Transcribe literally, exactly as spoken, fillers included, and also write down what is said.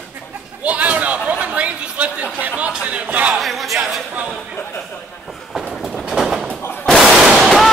Well, I don't know. If Roman Reigns was lifting him up, then it would probably, yeah, Hey, watch out. That'd probably be.